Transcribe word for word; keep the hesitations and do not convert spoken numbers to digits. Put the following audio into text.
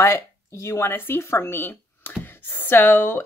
you want to see from me. So